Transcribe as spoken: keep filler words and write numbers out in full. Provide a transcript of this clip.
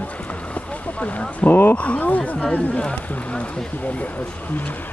Och.